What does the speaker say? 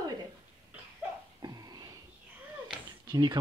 Yes. Can you come?